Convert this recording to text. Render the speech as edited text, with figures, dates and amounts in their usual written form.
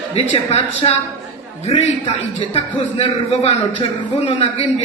Wiycie, patrza, Grejta idzie, takŏ znerwowanŏ, czerwōnŏ na gymbie.